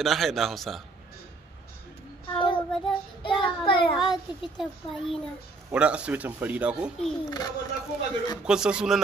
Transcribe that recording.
Ina haina Hausa? Asibitin Farina. Wurin asibitin Farida ko? Kun san sunan?